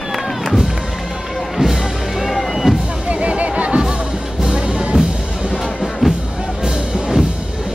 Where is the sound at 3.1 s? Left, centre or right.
Right.